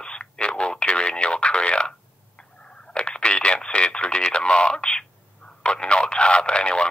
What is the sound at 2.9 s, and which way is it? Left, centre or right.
Speech, centre.